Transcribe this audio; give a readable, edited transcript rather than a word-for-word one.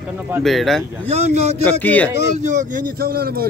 भेड़ है, कक्की है।